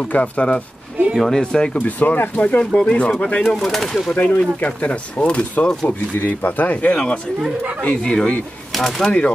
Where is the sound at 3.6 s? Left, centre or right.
Centre.